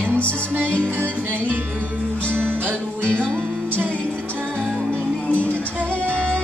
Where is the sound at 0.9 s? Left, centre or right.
Right.